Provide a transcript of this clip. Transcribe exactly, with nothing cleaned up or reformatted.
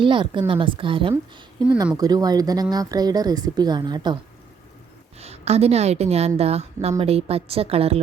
എല്ലാവർക്കും നമസ്കാരം. ഇന്ന് നമുക്കൊരു വഴുതനങ്ങ ഫ്രൈയുടെ റെസിപ്പി കാണാം കേട്ടോ. അതിനായിട്ട് ഞാൻ എന്താ നമ്മുടെ ഈ പച്ച കളറിൽ.